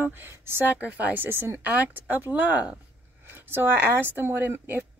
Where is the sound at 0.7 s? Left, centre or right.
Centre.